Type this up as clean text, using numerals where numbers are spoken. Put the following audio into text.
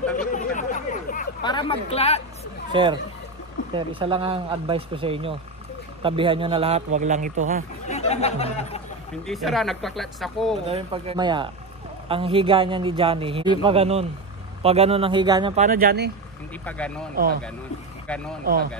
Para mag-clutch. Sir, isa lang ang advice ko sa inyo. Tabihan nyo na lahat, wag lang ito ha. Hindi sir, nagka-clutch ako. Maya, ang higa niya ni Johnny, hindi pa ganun. Pa ganun ang higa niya. Paano, Johnny? Hindi pa ganon, Oh. pa ganon. Ganon, Oh. pa ganon.